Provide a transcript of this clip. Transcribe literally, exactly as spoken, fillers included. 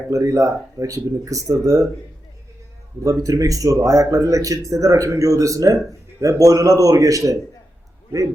Ayaklarıyla rakibini kıstırdı. Burada bitirmek istiyordu. Ayaklarıyla kilitledi rakibin gövdesini ve boynuna doğru geçti. Ve